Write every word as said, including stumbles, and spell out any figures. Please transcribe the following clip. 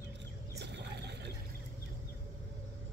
It's violated.